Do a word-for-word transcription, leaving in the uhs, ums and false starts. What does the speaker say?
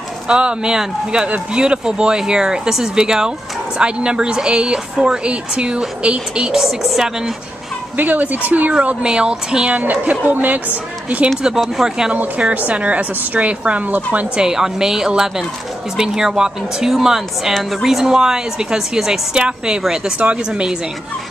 Oh man, we got a beautiful boy here. This is Vigo. His I D number is A four eight two eight eight six seven. Vigo is a two-year-old male tan pit bull mix. He came to the Baldwin Park Animal Care Center as a stray from La Puente on May eleventh. He's been here a whopping two months, and the reason why is because he is a staff favorite. This dog is amazing.